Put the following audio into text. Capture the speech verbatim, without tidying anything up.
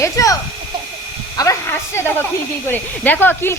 এসো, আবার হাসছে দেখো খিলখিল করে, দেখো খিল।